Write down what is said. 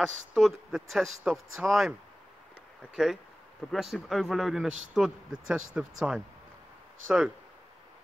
Has stood the test of time. Okay? Progressive overloading has stood the test of time. So,